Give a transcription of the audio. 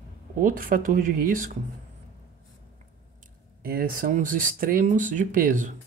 Outro fator de risco são os extremos de peso.